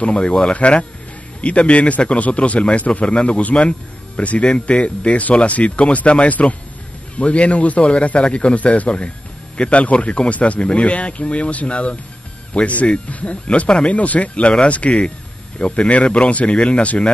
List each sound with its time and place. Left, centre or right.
0.0 s speech: left